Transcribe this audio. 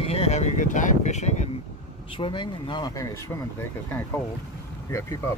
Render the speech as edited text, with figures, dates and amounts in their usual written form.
Here having a good time fishing and swimming, and I don't know if anybody's swimming today because it's kind of cold. We got Peepop